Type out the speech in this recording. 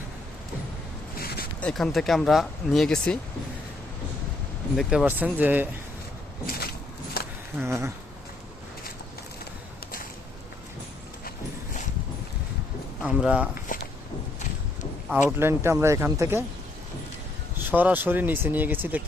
এখান থেকে আমরা নিয়ে গেছি, দেখতে পাচ্ছেন যে আমরা আউটলাইনটা আমরা এখান থেকে সরাসরি নিচে নিয়ে গেছি। দেখতে।